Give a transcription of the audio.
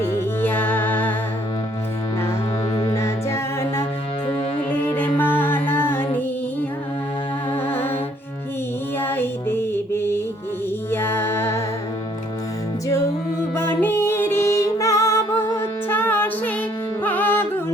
নাম না জানা ফুলের মালা নিয়া হিয়াই দেবে হিয়া। যৌবনেরই নবোচ্ছ্বাসে ফাগুন।